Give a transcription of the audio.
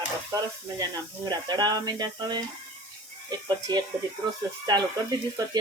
આપણે સરસ મજાના ભૂંગળા તળાવવા માંડ્યા છે. હવે એક પછી એક બધી પ્રોસેસ ચાલુ કરી દીધી છે.